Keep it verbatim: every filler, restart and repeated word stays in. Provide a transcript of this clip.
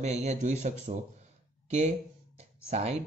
અહીંયા જોઈ શકશો કે સાઇન.